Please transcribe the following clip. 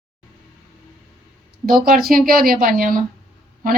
دو کڑچھیاں گھیو دیاں پائیاں وا۔ ہن۔